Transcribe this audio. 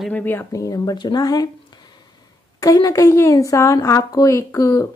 में भी आपने ये नंबर चुना है। कहीं ना कहीं ये इंसान आपको एक